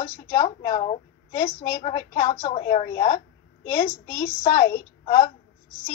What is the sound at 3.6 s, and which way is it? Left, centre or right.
Speech, centre.